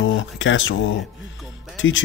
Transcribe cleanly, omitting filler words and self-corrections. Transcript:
Oil, castor oil, tea tree.